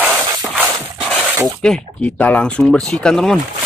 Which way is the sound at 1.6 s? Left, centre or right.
Centre.